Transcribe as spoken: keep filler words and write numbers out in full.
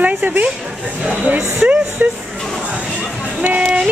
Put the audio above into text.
Sabi? Yes, yes, yes.